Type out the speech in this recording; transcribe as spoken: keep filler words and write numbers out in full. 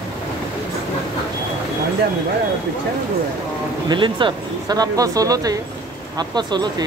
Pandya mobile पीछे में जो है। मिलिंद सर, सर आपका सोलो चाहिए, आपका सोलो चाहिए।